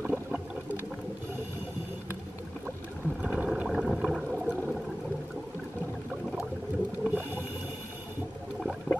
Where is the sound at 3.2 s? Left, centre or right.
Centre.